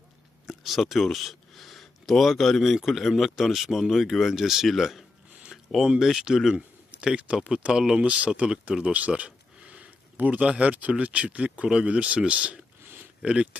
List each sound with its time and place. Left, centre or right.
0.4 s speech: centre
7.0 s speech: right
7.9 s speech: right
12.8 s a sound: right
13.2 s speech: right